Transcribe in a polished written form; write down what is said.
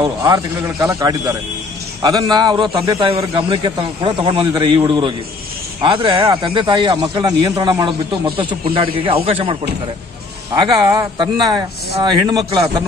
ಅವರು 6 ತಿಂಗಳ ಕಾಲ ಕಾಡಿದ್ದಾರೆ. ಅದನ್ನ ಅವರು ತಂದೆ ತಾಯಿಯವರ ಗಮನಕ್ಕೆ ಕೂಡ ತಗೊಂಡು ಬಂದಿದ್ದಾರೆ ಈ ಹುಡುಗರೋಗಿ. ಆದ್ರೆ ಆ ತಂದೆ ತಾಯಿ ಆ ಮಕ್ಕಳನ್ನ ನಿಯಂತ್ರಣ ಮಾಡೋದು ಬಿಟ್ಟು ಮತ್ತಷ್ಟು ಪುಂಡಾಟಿಕೆಗೆ ಅವಕಾಶ ಮಾಡಿಕೊಟ್ಟಿದ್ದಾರೆ. ಆಗ ತನ್ನ ಹೆಣ್ಣು ಮಕ್ಕಳ ತನ್ನ